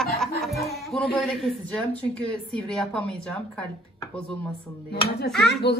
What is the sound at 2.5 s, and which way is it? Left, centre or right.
Speech, centre.